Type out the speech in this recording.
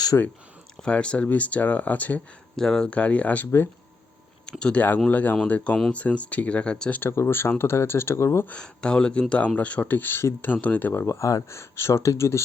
অবশ্যই fire service যারা আছে, যারা গাড়ি আসবে, যদি আগুন লাগে আমাদের কমন সেন্স ঠিক রাখার চেষ্টা করব, শান্ত থাকার চেষ্টা করব, তাহলে কিন্তু আমরা সঠিক সিদ্ধান্ত নিতে পারবো। আর সঠিক যদি